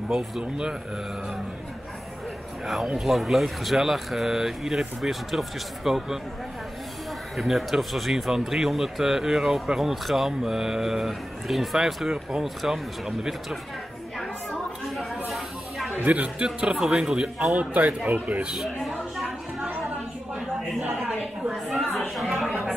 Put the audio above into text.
Boven de onder. Ja, ongelooflijk leuk, gezellig. Iedereen probeert zijn truffeltjes te verkopen. Ik heb net truffels gezien van €300 per 100 gram, €350 per 100 gram. Dat zijn allemaal de witte truffels. Dit is de truffelwinkel die altijd open is.